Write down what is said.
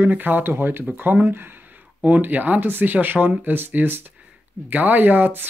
Karte heute bekommen. Und ihr ahnt es sicher schon, es ist Gaia.